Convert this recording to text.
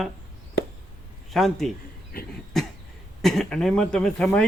શાંતિ અને એમાં તમે સમાઈ.